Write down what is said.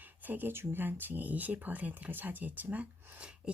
세계 중산층의 20%를 차지했지만.